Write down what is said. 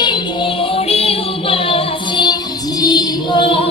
মোরে বাঁচে জীবন।